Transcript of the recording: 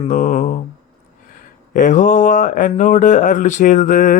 യഹോവ എന്നോട് അരുളിച്ചെയ്തത്.